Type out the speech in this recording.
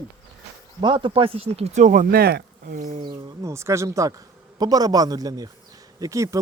Багато пасічників цього не, ну, скажімо так, по барабану для них. Який пилок.